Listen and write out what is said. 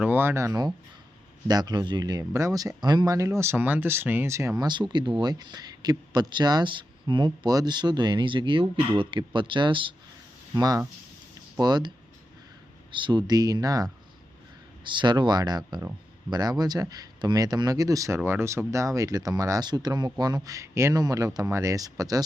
સરવાળાનો દાખલો જોઈ લઈએ, બરાબર છે? હવે માની લો આ સમાંતર શ્રેણી છે, એમાં શું કીધું હોય કે 50મું પદ શોધો. એની જગ્યાએ એવું કીધું હોત કે 50માં પદ સુધીના સરવાળા કરો, બરાબર છે? તો મેં તમને કીધું, સરવાળો શબ્દ આવે એટલે તમારે આ સૂત્ર મૂકવાનું. એનો મતલબ તમારે એસ 50.